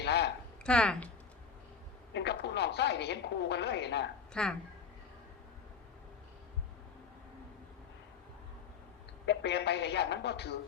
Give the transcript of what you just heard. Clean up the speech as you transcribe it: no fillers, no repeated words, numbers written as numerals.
นะ ค่ะ เป็นกับผู้น้องชายนี่เห็นคู่กันเลยนะ ค่ะ แต่แปลไปก็ย่านมันบ่ถือ